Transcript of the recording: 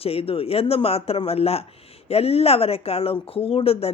ചെയ്തു എന്ന് മാത്രമല്ല, എല്ലാവരെക്കാളും കൂടുതൽ.